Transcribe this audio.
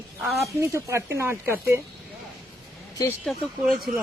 আপনি তো পারতেন আটকাতে। চেষ্টা তো করেছিলাম।